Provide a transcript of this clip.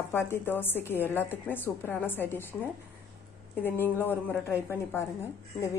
சப்பாத்தி, தோசைக்கு எல்லாத்துக்குமே சூப்பரான சைட் டிஷ்ஷுங்க. இது நீங்களும் ஒரு முறை ட்ரை பண்ணி பாருங்கள். இந்த